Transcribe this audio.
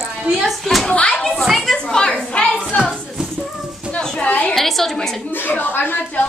We have people. I can sing this part. Hey, so no. Any Soulja Boy said. No, I'm not jealous.